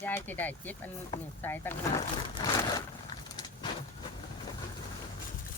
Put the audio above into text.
ยายจะได้เก็บอันนี้ใส่ต่างหาก